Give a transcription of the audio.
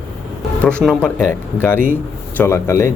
প্রশ্ন নম্বর 1, গাড়ি চলাকালে।